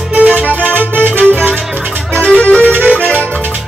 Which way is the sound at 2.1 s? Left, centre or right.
Left.